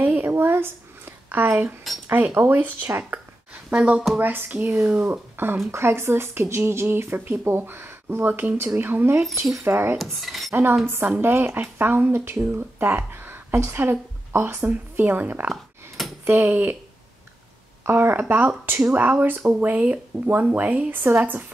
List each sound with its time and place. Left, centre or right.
0.0 s a sound: right
0.3 s a sound: right
2.0 s speech: right
3.7 s speech: centre
4.2 s speech: right
9.3 s speech: right
9.7 s speech: right
9.9 s speech: centre
10.5 s speech: right
17.8 s speech: right
18.9 s speech: right